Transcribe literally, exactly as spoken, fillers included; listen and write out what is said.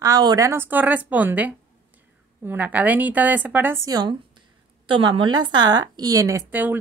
Ahora nos corresponde una cadenita de separación, tomamos la lazada y en este